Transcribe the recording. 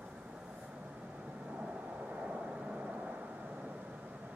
(no speech)